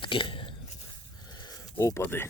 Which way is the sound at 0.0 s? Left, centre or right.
Left.